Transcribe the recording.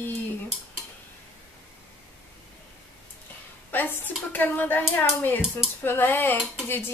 Mas, tipo, eu quero mandar real mesmo. Tipo, não é pedir.